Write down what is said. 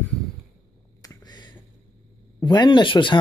When this was